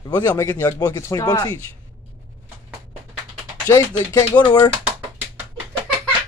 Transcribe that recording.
Both y'all make it, y'all both get $20 each. Chase, they can't go nowhere.